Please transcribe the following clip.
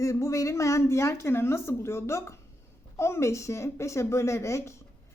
Bu verilmeyen diğer kenarı nasıl buluyorduk? 15'i 5'e bölerek.